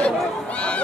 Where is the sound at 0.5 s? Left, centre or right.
Centre.